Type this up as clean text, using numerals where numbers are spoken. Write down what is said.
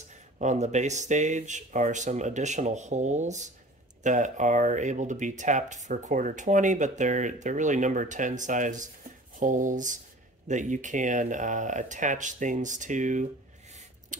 On the base stage are some additional holes that are able to be tapped for 1/4 20, but they're really number 10 size holes that you can attach things to.